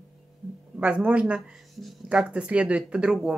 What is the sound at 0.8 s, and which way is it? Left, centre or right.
Speech, centre.